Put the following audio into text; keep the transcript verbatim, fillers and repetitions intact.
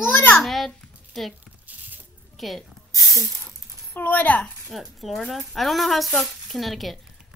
Connecticut. Florida. Uh, Florida? I don't know how to spell Connecticut.